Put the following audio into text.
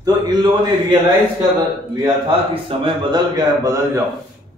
तो इन लोगों ने रियलाइज कर लिया था कि समय बदल गया है, बदल जाओ।